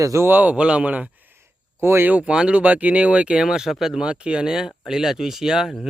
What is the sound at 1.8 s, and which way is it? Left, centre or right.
Speech, right.